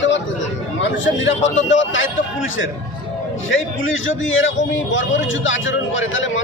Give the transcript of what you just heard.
মানুষের নিরাপত্তা দেওয়ার দায়িত্ব পুলিশের। সেই পুলিশ যদি এরকমই বর্বরোচিত আচরণ করে, তাহলে।